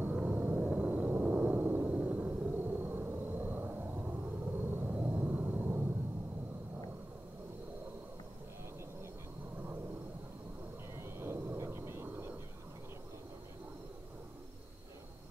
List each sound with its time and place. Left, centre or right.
0.1 s gong: right
11.0 s fixed-wing aircraft: right